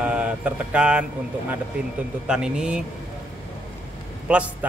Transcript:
Tertekan untuk ngadepin tuntutan ini. Plus.